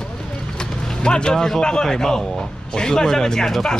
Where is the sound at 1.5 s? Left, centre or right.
Centre.